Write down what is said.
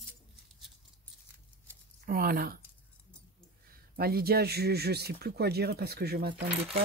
Voilà. Bah, Lydia, je sais plus quoi dire parce que je m'attendais pas.